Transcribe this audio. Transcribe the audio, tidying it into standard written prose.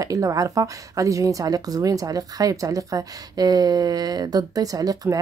الا وعارفه غادي يجيني تعليق زوين، تعليق خايب، تعليق ضدي، تعليق.